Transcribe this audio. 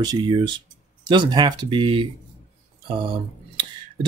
You use. It doesn't have to be. It